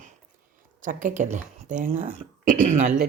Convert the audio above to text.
ചക്കയ്ക്കല്ലേ തേങ്ങ നല്ല.